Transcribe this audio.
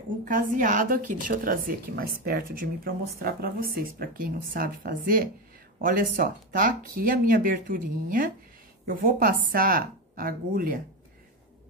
Um caseado aqui, deixa eu trazer aqui mais perto de mim pra mostrar pra vocês, pra quem não sabe fazer. Olha só, tá aqui a minha aberturinha, eu vou passar a agulha.